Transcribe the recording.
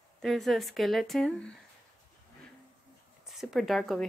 There's a skeleton. It's super dark over